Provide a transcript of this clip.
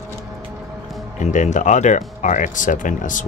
And then the other RX-7 as